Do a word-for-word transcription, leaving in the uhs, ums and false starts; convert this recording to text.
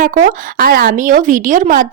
থাকো, আর আমিও ভিডিওর মাধ্যমে।